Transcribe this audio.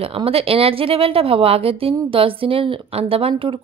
আমাদের এনার্জি লেভেলটা ভাবো, আগের দিন 10 দিনের আন্দামান ট্যুর।